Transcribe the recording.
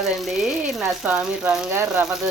అదండి నా స్వామి రంగా రవ్వ.